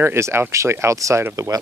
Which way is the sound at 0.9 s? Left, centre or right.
Right.